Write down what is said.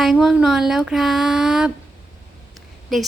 ง่วงนอนแล้วครับ เด็ก